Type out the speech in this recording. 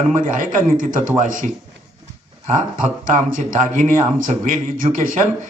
मध्ये आहे का नीतितत्व अशी? हा, फक्त आमचे दागिने, आमचं वेल एज्युकेशन.